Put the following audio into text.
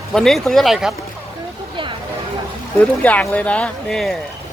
วันนี้ซื้ออะไรครับ ซื้อทุกอย่าง ซื้อทุกอย่างเลยนะ นี่